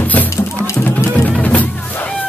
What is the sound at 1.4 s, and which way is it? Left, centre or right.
Music, left.